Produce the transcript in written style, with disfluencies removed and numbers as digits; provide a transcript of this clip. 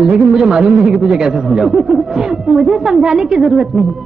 लेकिन मुझे मालूम नहीं कि तुझे कैसे समझाऊं। मुझे समझाने की जरूरत नहीं।